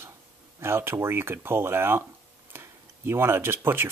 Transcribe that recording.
out to where you could pull it out. You want to just put your